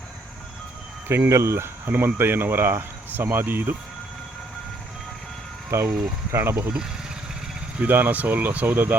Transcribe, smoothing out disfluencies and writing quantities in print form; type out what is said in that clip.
ಕೆಂಗಲ್ ಹನುಮಂತಯ್ಯನವರ ಸಮಾಧಿ ಇದು, ತಾವು ಕಾಣಬಹುದು. ವಿಧಾನಸೌಧದ.